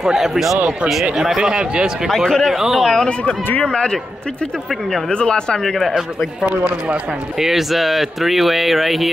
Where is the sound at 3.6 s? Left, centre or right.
Centre.